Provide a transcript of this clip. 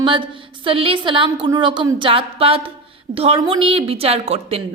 সাল্লাল্লাহু সাল্লাম কোনো রকম জাতপাত, ধর্ম নিয়ে বিচার করতেন।